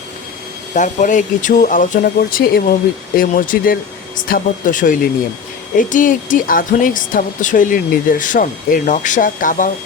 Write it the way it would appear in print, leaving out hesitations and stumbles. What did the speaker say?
তারপরে কিছু আলোচনা করছি এই মসজিদের স্থাপত্য শৈলী নিয়ে। এটি একটি আধুনিক স্থাপত্যশৈলীর নিদর্শন। এর নকশা কাবা।